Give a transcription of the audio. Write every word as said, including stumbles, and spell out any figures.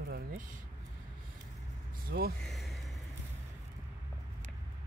Oder nicht? So.